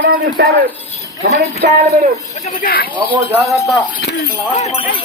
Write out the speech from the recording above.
ఇస్తారు, గమనించుకోవాలి మీరు. బాబు జాగ్రత్త.